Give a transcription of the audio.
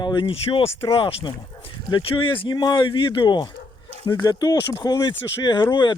Але нічого страшного. Для чого я знімаю відео? Не для того, щоб хвалитися, що я герой, а